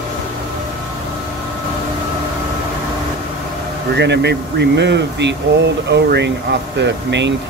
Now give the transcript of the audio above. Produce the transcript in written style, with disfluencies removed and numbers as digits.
We're going to remove the old O-ring off the main